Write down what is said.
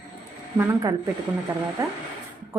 మనం కలిపి పెట్టుకున్న తర్వాత.